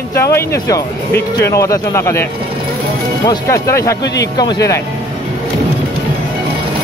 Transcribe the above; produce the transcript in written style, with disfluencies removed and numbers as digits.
チャンはいいんですよ、ビッグ中の私の中で。もしかしたら100字いくかもしれない。